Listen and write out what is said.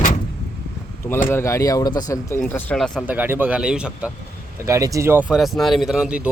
तुम्हाला जर गाडी आवडत असेल तर, इंटरेस्टेड असाल तर गाडी बघायला येऊ शकता. तर गाडीची जी ऑफर असणार आहे मित्रांनो, ती.